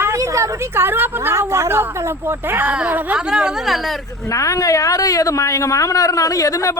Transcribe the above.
கருவேப்பிலை போட்டேன், அதனாலதான் நல்லா இருக்குது. நாங்க யாரும் எது எங்க மாமனார் நானும் எதுவுமே.